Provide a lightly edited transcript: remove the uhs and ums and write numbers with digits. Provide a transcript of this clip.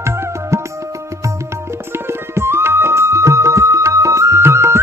(no speech)